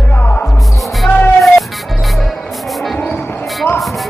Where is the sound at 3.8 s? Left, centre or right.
Centre.